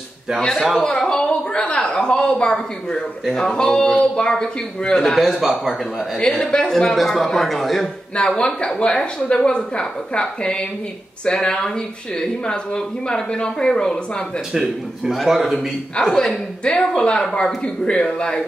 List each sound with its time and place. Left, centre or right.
0.4 s a woman's voice: centre
4.9 s a man's voice: centre
6.4 s a man's voice: centre
8.2 s speech: centre
14.5 s a man's voice: centre
16.6 s speech: centre